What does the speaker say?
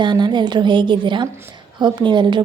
Channel. ಎಲ್ಲರೂ ಹೇಗಿದ್ದೀರಾ? Hope ನೀವೆಲ್ಲರೂ.